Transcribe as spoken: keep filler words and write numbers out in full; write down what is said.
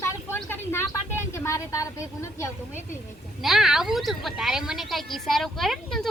તારે ફોન કરીને ના પાડે ને કે મારે તારે ભેગું નથી આવતું, હું એકલી વહી જાઉં. ના, આવું તું, પણ તારે મને કઈક ઈશારો કરે ને તો.